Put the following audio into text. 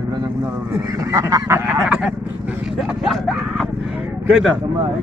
Keita.